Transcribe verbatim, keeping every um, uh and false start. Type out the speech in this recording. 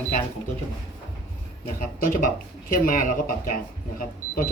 จางของต้นฉบับ นะครับ ต้นฉบับเข้มมาเราก็ปรับจางนะครับต้น